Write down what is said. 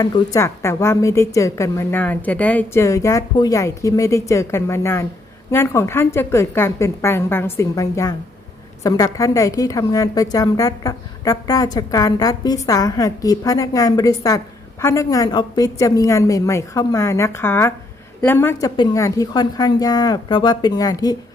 รู้จักแต่ว่าไม่ได้เจอกันมานาน จะได้เจอญาติผู้ใหญ่ที่ไม่ได้เจอกันมานาน งานของท่านจะเกิดการเปลี่ยนแปลงบางสิ่งบางอย่าง สำหรับท่านใดที่ทำงานประจำรัฐรับราชการรัฐวิสาหกิจพนักงานบริษัท พนักงานออฟฟิศจะมีงานใหม่ ๆ เข้ามานะคะ และมักจะเป็นงานที่ค่อนข้างยาก เพราะว่าเป็นงานที่